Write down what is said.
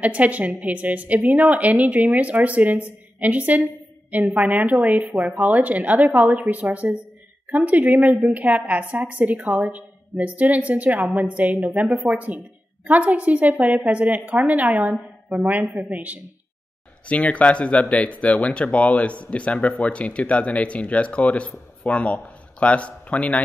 Attention, Pacers. If you know any Dreamers or students interested in financial aid for college and other college resources, come to Dreamers Bootcamp at Sac City College in the Student Center on Wednesday, November 14th. Contact Si Se Puede President Carmen Ayon for more information. Senior classes updates. The Winter Ball is December 14, 2018. Dress code is formal. Class 29.